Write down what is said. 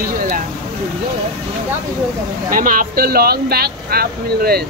क्या विजुअल करोगे? Ma'am, after long back आप मिल रहे हैं।